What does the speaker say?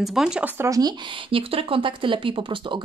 Więc bądźcie ostrożni, niektóre kontakty lepiej po prostu